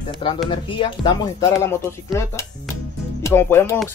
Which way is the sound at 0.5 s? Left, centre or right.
Centre.